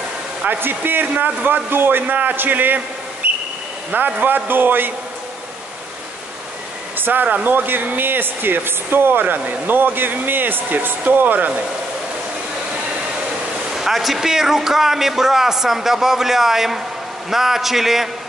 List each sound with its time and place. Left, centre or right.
0.5 s speech: right
7.0 s speech: right
13.7 s a man's voice: centre